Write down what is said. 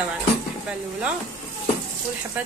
الحبة الأولى والحبه.